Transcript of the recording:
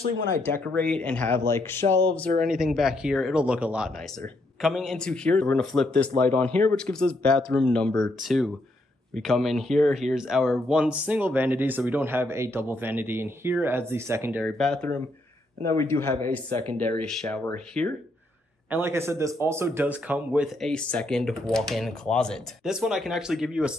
When I decorate and have like shelves or anything back here, it'll look a lot nicer. Coming into here, we're gonna flip this light on here, which gives us bathroom number 2. We come in here, here's our one single vanity, so we don't have a double vanity in here as the secondary bathroom. And then we do have a secondary shower here. And like I said, this also does come with a second walk-in closet. This one I can actually give you a